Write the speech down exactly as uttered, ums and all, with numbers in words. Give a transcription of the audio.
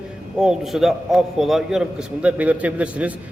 Olduysa da affola, yorum kısmında belirtebilirsiniz.